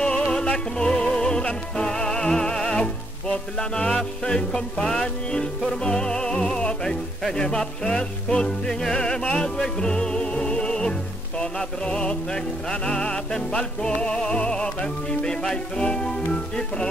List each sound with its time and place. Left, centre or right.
0.0 s music: centre